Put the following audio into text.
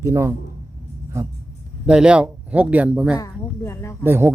พี่น้องครับ ได้แล้ว 6 เดือนบ่แม่ ค่ะ 6 เดือนแล้วค่ะ ได้ 6